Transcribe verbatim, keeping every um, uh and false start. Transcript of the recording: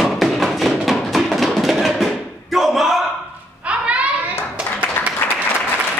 Go, Mob! All right.